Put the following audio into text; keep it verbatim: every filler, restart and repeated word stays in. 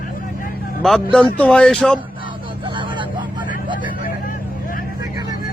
বাদ দেন তো ভাই এসব।